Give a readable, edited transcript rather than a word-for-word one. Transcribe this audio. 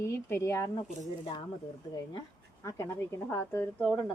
ഈ പെരിയാറിന് കുറുകെ ഒരു ഡാം തീർത്ത് കഴിഞ്ഞാൽ ആ കിണറിരിക്കുന്ന ഭാഗത്ത് ഒരു തോടുണ്ട്.